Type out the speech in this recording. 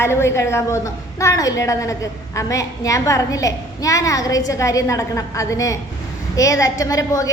പോയി കഴുകാൻ പോകുന്നു. നാണോ ഇല്ലേടാ നിനക്ക്? അമ്മേ, ഞാൻ പറഞ്ഞില്ലേ, ഞാൻ ആഗ്രഹിച്ച കാര്യം നടക്കണം, അതിന് ഏതറ്റം വരെ പോകേണ്ടി.